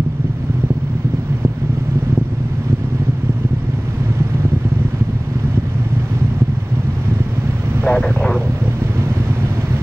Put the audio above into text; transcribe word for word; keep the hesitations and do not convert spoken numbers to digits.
Max Q.